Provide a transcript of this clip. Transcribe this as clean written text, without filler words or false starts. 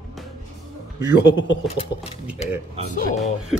Jo, nie, Andrzej. Co?